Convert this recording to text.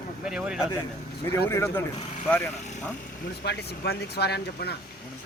మీరు ఎవరు? మీరు ఎవరు ఇడొద్దండి, సారీ అన్న. మున్సిపాలిటీ సిబ్బందికి సారీ అని చెప్పనా.